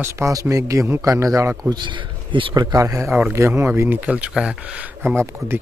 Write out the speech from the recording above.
आसपास में गेहूं का नज़ारा कुछ इस प्रकार है और गेहूं अभी निकल चुका है। हम आपको।